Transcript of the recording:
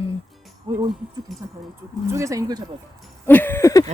이쪽 괜찮다. 이쪽에서 앵글 잡아줘.